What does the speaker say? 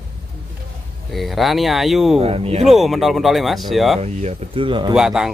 Oke, Rani Ayu. Rani Iki lho mentol-mentole, Mas, ya. Iya, betul. Dua.